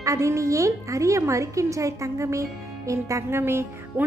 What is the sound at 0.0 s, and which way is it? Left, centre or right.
A woman's voice, right.